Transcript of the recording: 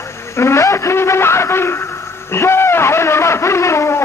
ماشي بالعصي جاهل مصيره.